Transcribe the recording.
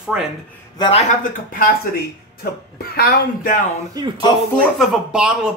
Friend that I have the capacity to pound down a fourth of a bottle of